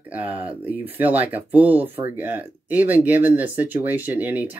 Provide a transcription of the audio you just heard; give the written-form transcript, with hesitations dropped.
You feel like a fool for even giving the situation any